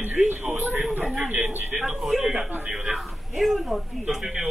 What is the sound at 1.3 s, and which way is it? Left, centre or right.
Speech, right.